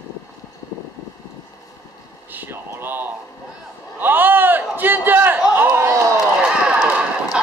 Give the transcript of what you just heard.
小了，哎，进去！哦。